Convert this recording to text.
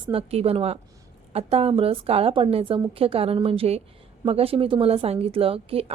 नक्की बनवा. आता आमरस काळा पडण्याचं मुख्य कारण म्हणजे मगाशी मी तुम्हाला सांगितलं की.